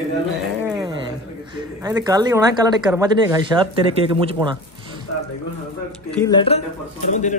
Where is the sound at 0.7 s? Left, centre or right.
Centre.